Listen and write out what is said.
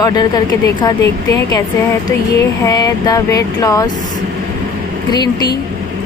Order करके देखा, देखते हैं कैसे है। तो ये है the weight loss green tea.